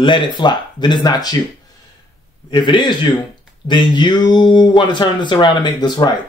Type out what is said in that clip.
Let it fly. Then it's not you. If it is you, then you want to turn this around and make this right.